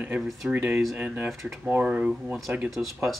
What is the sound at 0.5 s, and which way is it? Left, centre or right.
Speech, centre.